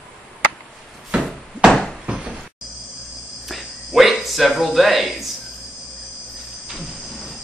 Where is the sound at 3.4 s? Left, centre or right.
Centre.